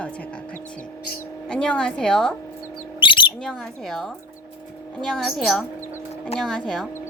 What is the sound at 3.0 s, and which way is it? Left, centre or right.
Squawk, left.